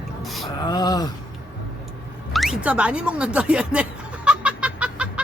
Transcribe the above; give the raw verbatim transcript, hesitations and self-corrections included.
아. 진짜 많이 먹는다, 얘네.